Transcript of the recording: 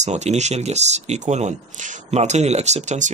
Naught initial guess equal 1. معطيني ال acceptance.